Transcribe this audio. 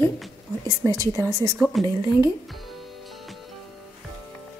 और इसमें अच्छी तरह से इसको उड़ेल देंगे।